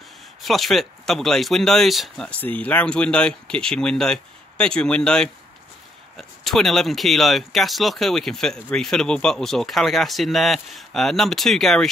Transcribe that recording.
Flush fit double glazed windows, that's the lounge window, kitchen window, bedroom window. Twin 11 kilo gas locker, we can fit refillable bottles or Calor gas in there. Number 2 garage.